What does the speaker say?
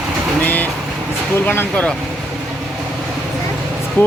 তুমি স্কুল বানান করো। স্কুল।